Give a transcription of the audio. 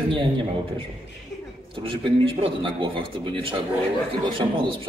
Nie, nie ma łupieżu. To ludzie powinni mieć brody na głowach, to by nie trzeba było takiego szamponu sprzedawać.